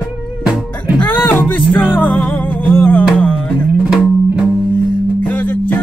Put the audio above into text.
And I'll be strong. 'Cause it